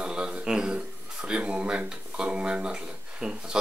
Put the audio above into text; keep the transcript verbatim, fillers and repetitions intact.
Free movement करूंक मेळनासलें.